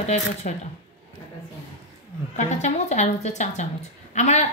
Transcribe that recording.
এটা 6টা কাঁটা চামচ আর হচ্ছে চা চামচ। আমার।